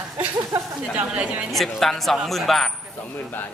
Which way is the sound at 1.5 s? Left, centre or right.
Centre.